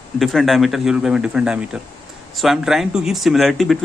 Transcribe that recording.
Different diameter, here will be having different diameter. So I am trying to give similarity between.